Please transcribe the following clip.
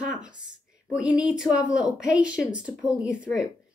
Pass. But you need to have a little patience to pull you through.